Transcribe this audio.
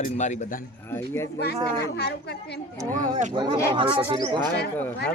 મારી બધાને. સારું કરશે એ લોકો.